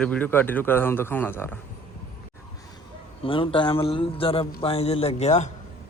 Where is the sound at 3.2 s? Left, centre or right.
Centre.